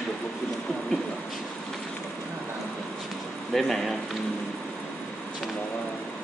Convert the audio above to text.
ได้ไหมอ่ะ ผมบอกว่า